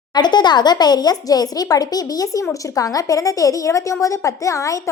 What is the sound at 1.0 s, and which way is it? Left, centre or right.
Speech, left.